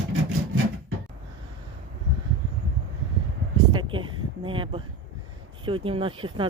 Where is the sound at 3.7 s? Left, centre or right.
Centre.